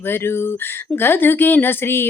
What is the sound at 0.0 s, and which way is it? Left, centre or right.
Speech, left.